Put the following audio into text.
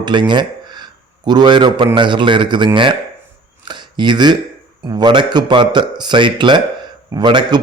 ரோட்லைங்க குருவாயூரப்பன் நகரில் இருக்குதுங்க. இது வடக்கு பார்த்த சைட்டில் வடக்கு.